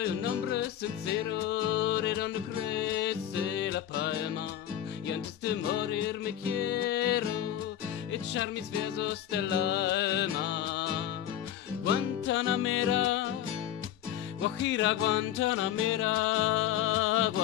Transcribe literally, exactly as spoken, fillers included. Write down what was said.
Un hombre sincero de donde crece la palma, y antes de morir me quiero echar mis versos del alma. Guantanamera, Guajira, Guantanamera.